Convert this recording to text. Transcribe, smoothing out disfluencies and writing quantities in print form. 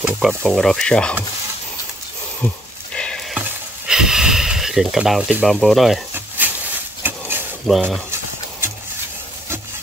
ពួកគាត់ពងរកខ្យល់រៀងក្តៅបន្តិចបងប្អូនអើយបាទ។